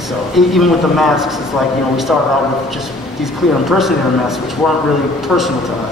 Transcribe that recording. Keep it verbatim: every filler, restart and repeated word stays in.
So even with the masks, it's like, you know, we started out with just these clear impersonator masks, which weren't really personal to us.